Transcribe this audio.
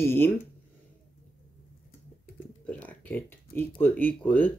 Theme bracket equal equal.